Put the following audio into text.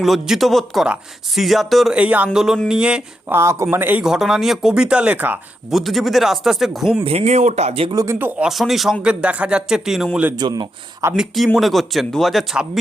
লজ্জিত বোধ করা, শ্রীজাতর এই আন্দোলন নিয়ে মানে এই ঘটনা নিয়ে কবিতা লেখা, বুদ্ধিজীবীদের আস্তে আস্তে ঘুম ভেঙে ওঠা, যেগুলো কিন্তু অশনি সংকেত দেখা যাচ্ছে তৃণমূলের জন্য। আপনি কি মনে করছেন 2026?